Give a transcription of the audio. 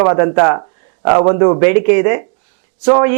ವಾದಂತ ಒಂದು ಬೇಡಿಕೆ ಇದೆ. ಸೊ ಈ